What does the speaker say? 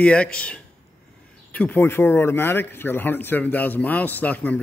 EX 2.4 automatic. It's got 107,000 miles. Stock number.